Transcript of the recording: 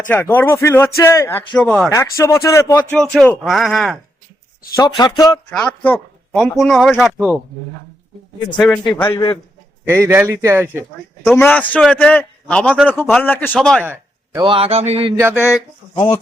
আচ্ছা, গর্ব ফিল হচ্ছে? 100 বার। 100 বছরের পথ চলছো। হ্যাঁ হ্যাঁ। সব সার্থক? সার্থক, সম্পূর্ণভাবে সার্থক। 75-এর এই র্যালিতে এসে তোমরা আসছো, এতে আমাদেরও খুব ভালো লাগছে সবাই। এবং আগামী দিন যাতে সমস্ত।